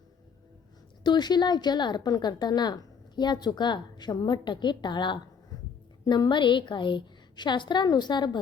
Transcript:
तुळशीला जल अर्पण करताना या चुका 100% टाळा. नंबर 1 आहे, शास्त्रानुसार.